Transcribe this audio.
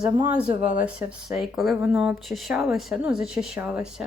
Замазувалося все, і коли воно обчищалося, ну, зачищалося.